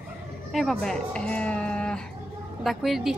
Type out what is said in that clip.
E vabbè, da quel di